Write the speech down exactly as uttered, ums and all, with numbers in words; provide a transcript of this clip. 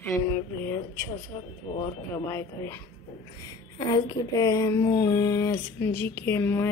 Animal player अच्छा सा तो और क्या बाय करें। आज के टाइम है, S M G के एमओ।